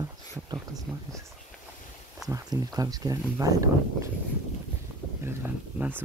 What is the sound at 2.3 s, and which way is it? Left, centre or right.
Speech, right.